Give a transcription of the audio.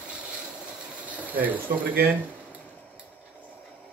Okay, we'll stop it again.